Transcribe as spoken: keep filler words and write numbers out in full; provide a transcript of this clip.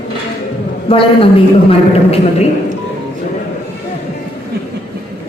വളരെ നന്ദി, ബഹുമാനപ്പെട്ട മുഖ്യമന്ത്രി.